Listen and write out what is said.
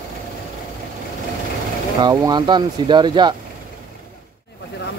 Kawunganten Sidareja.